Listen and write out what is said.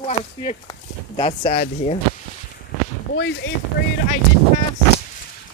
That's sad to hear. Boys, 8th grade, I did pass.